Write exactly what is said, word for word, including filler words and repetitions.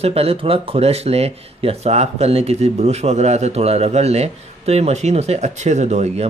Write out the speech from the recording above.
पहले थोड़ा खुरच लें या साफ़ कर लें, किसी ब्रश वगैरह से थोड़ा रगड़ लें, तो ये मशीन उसे अच्छे से धोएगी।